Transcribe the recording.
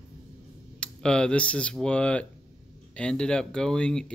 This is what ended up going